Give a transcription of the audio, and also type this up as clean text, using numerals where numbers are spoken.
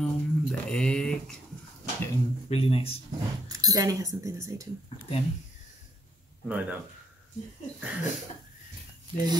The egg, and really nice. Danny has something to say too. Danny? No, I don't. Daddy.